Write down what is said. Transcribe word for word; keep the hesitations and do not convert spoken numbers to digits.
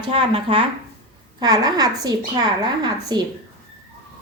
ชาตินะคะ ค่ะรหัสสิบค่ะ รหัสสิบ